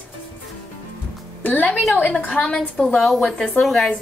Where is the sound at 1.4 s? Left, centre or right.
Left.